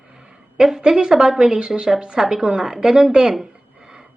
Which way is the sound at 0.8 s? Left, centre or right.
Right.